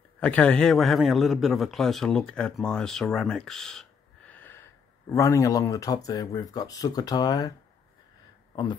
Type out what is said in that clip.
Okay, here we're having a little bit of a closer look at my ceramics. Running along the top there, we've got Sukhothai. On the